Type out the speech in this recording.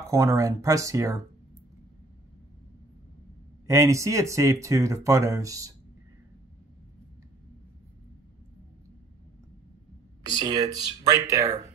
Corner and press here. And you see it saved to the photos. You see it's right there.